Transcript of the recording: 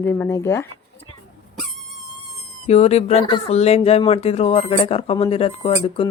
ಮನೆಗೆ. ಇವರಿಬ್ರಂತೂ full enjoy ಮಾಡ್ತಿದ್ರು ಹೊರಗಡೆ ಕರ್ಕೊಂಬಂದಿರೋದಕ್ಕೂ ಅದಕ್ಕೂ.